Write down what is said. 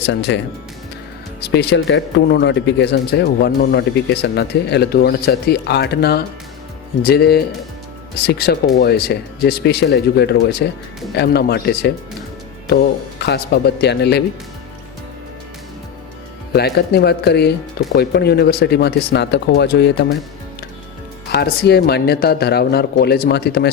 છે. Special TET ટુનું notification છે, વનનું notification નથી. એટલે ધોરણ 6થી 8ના જે શિક્ષકો હોય છે, જે સ્પેશિયલ એજ્યુકેટર હોય છે, એમના માટે છે. તો ખાસ બાબત ધ્યાને લેવી. લાયકાતની વાત કરીએ તો કોઈપણ યુનિવર્સિટીમાંથી સ્નાતક હોવા જોઈએ તમે. આરસીઆઈ માન્યતા ધરાવનાર કોલેજમાંથી તમે.